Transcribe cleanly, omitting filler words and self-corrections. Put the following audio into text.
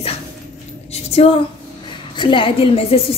شفتوها؟ خلاعه ديال المعزه.